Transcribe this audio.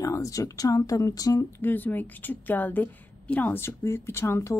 Birazcık çantam için gözüme küçük geldi. Birazcık büyük bir çanta.